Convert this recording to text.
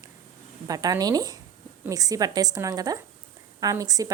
బఠానీని మిక్సీ పట్టేసుకున్నాం కదా, ఆ మిక్సీ.